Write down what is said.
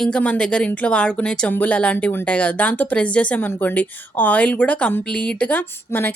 ఇంకా మన దగ్గర ఇంట్లో వాడుకునే చెంబులు అలాంటివి ఉంటాయి కదా, దాంతో ప్రెస్ చేసామనుకోండి ఆయిల్ కూడా కంప్లీట్గా మనకి.